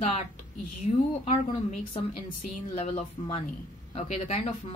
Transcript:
That you are going to make some insane level of money. Okay, the kind of